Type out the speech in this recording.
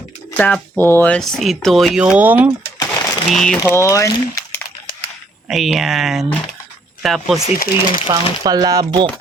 Tapos, ito yung bihon. Ayan. Tapos, ito yung pangpalabok.